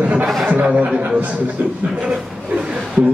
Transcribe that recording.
Sıradan bir olsun.